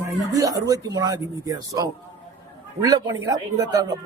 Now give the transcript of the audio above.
இது 63வது திவ்ய தேசம். உள்ள போனீங்கன்னா பூதத்தாழ்வார்.